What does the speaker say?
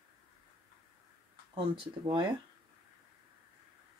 onto the wire.